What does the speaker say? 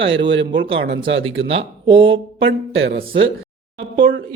കയറി വരുമ്പോൾ കാണാൻ സാധിക്കുന്ന ഓപ്പൺ ടെറസ്. അപ്പോൾ